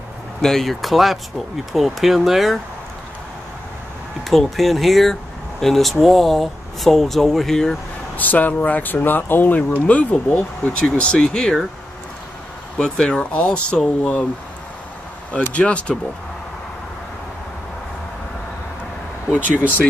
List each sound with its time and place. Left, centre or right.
0.4 s speech: centre
4.2 s speech: centre
8.2 s speech: left
12.7 s speech: centre
15.3 s speech: centre